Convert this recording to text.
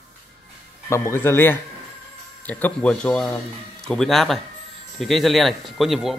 bằng một cái rơ le để cấp nguồn cho cục biến áp này. Thì cái rơ le này có nhiệm vụ.